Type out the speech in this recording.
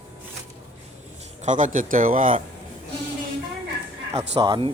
เขาก็จะเจอว่า อักษร